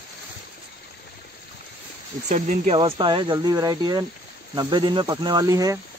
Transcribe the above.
61 दिन की अवस्था है, जल्दी वैरायटी है, 90 दिन में पकने वाली है।